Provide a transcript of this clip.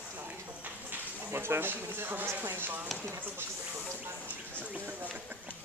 What's that? When Cody's playing ball, he never looks at Colton.